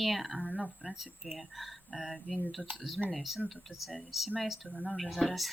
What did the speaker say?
Ну, в принципі, він тут змінився. Ну, тобто це сімейство, воно вже зараз.